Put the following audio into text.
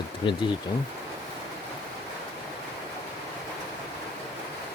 그런 뜻이죠.